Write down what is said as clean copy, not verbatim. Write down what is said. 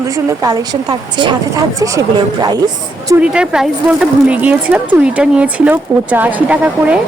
সুন্দর কালেকশন থাকছে, সাথে থাকছে সেগুলোর প্রাইস। চুড়িটার প্রাইস বলতে ভুলে গিয়েছিলাম, চুড়িটা নিয়েছিল 85 টাকা করে।